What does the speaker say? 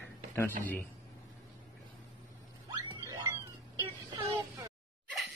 Don't you, G?